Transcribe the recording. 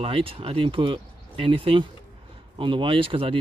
Light. I didn't put anything on the wires because I